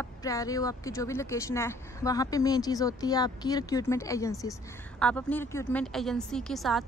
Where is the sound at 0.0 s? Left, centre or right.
Centre.